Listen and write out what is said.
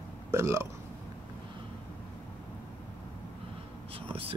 below. So let's see.